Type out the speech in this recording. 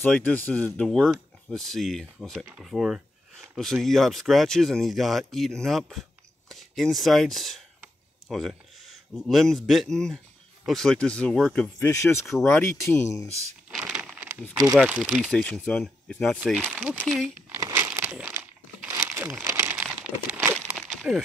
Like this is the work. Let's see. What's that before? Looks like he got scratches and he got eaten up. Insides. What was it? Limbs bitten. Looks like this is a work of vicious karate teens. Let's go back to the police station, son. It's not safe. Okay. Yeah. Come on. Okay.